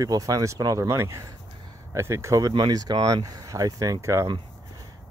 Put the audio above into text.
People have finally spent all their money. I think COVID money's gone. I think